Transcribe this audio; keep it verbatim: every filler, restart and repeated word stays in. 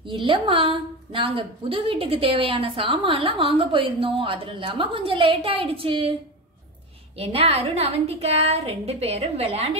இல்லம்மா, நாங்க புது வீட்டுக்கு தேவையான சாமான்லாம் வாங்க போயிருந்தோம். அதுல இல்லாம கொஞ்சம் லேட் ஆயிடுச்சு. என்ன அருண், அவந்திகா ரெண்டு பேரும் விளையாண்டு.